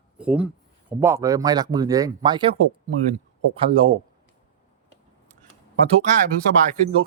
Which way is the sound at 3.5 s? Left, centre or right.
Centre.